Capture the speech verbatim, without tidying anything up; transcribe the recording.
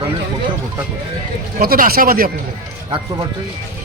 পক্ষে ভোটটা করছে। কতটা আশাবাদী আপনাদের? একশো পার্সেন্ট।